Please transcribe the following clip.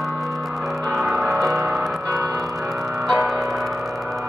(no speech)